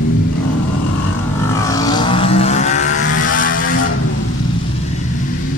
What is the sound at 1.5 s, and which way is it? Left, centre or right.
Vehicle, centre.